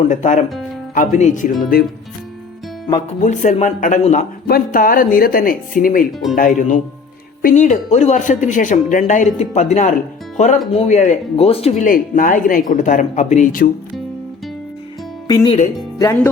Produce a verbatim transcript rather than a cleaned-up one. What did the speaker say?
താരം അഭിനയിച്ചിരുന്നത്. മഖ്ബൂൽ സൽമാൻ അടങ്ങുന്ന വൻ താരനിര തന്നെ സിനിമയിൽ ഉണ്ടായിരുന്നു. പിന്നീട് ഒരു വർഷത്തിന് ശേഷം രണ്ടായിരത്തി പതിനാറിൽ ഹൊറർ മൂവിയായ ഗോസ്റ്റ് വില്ലയിൽ നായകനായിക്കൊണ്ട് താരം അഭിനയിച്ചു. പിന്നീട് രണ്ടു.